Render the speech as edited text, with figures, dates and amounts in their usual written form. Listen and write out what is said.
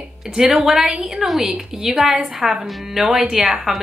Did a what I eat in a week. You guys have no idea how